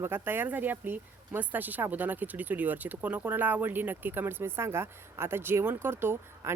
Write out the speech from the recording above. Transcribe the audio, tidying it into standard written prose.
बघा, तयार झाली आपली मस्त अशी साबुदाणा खिचडी चुलीवरची. तर कोणाकोणाला आवडली नक्की कमेंट्समध्ये सांगा. आता जेवण करतो आणि.